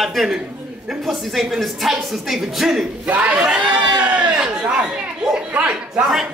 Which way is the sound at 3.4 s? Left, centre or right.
Right.